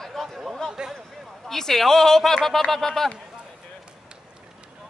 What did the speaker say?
Easy，好好，拍拍拍拍拍拍。